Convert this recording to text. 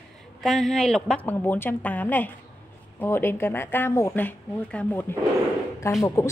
K2 Lộc Bắc bằng 480 này. Rồi đến cái mã K1 này. Ôi, K1 này. K1 cũng.